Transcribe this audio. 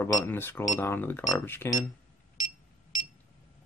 Button to scroll down to the garbage can.